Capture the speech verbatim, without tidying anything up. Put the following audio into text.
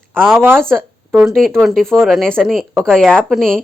Awas twenty twenty four అనేసని ఒక యాప్ని.